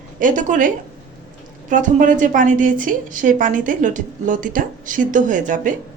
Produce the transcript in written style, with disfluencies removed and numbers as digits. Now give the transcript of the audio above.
এতে করে প্রথমবারে যে পানি দিয়েছি সেই পানিতে লতিটা সিদ্ধ হয়ে যাবে।